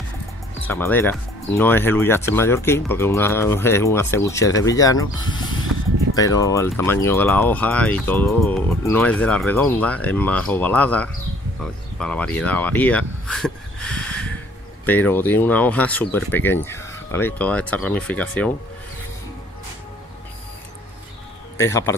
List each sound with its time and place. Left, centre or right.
0.6 s speech: centre
5.7 s music: right
6.1 s speech: centre
21.5 s speech: centre